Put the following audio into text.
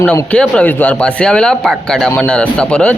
મુખ્ય પ્રવેશદ્વાર પાસે આવેલા પાક્કા ડામરના રસ્તા પર જ.